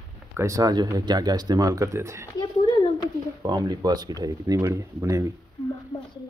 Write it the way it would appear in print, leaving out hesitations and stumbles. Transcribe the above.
कैसा जो है क्या क्या इस्तेमाल करते थे। ये पूरा लंबा। फैमिली बास्केट है, ये कितनी बड़ी है बुने हुई। माशाअल्लाह।